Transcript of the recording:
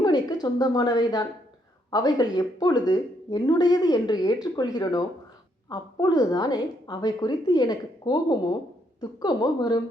மணிக்கு சொந்தமானவைதான். அவைகள் எப்பொழுது என்னுடையது என்று ஏற்றுக்கொள்கிறேனோ அப்பொழுதுதானே அவை குறித்து எனக்கு கோபமோ துக்கமோ வரும்.